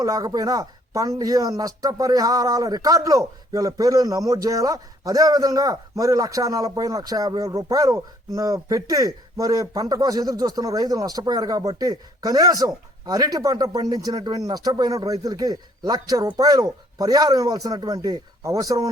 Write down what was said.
లేకపోయినా ఈ నష్టపరిహారాల రికార్డులో వీళ్ళ పేర్లు నమోదు చేయాలా. అదేవిధంగా మరి 1,40,000 1,50,000 రూపాయలు పెట్టి మరి పంట కోసం ఎదురు చూస్తున్న రైతులు నష్టపోయారు కాబట్టి కనీసం అరటి పంట పండించినటువంటి నష్టపోయిన రైతులకి 1,00,000 రూపాయలు పరిహారం ఇవ్వాల్సినటువంటి అవసరం.